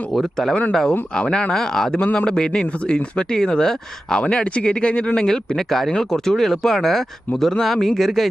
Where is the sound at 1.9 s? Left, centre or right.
Centre.